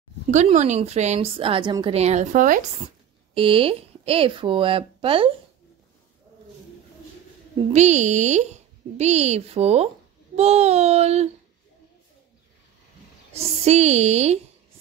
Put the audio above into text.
Good morning friends, आज हम करें alphabets. A, A for apple. B, B for ball. C,